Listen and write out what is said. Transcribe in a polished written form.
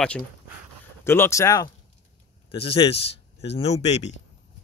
Watching. Good luck, Sal. This is his new baby.